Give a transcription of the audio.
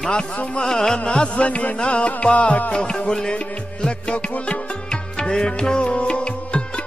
معصومه نازنینه پاکه ښکلې لکه ګل دې ټول.